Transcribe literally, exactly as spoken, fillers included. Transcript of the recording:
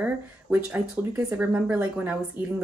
Which I told you guys, I remember like when I was eating.